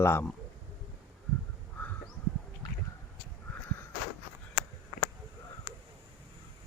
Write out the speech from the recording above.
ลาม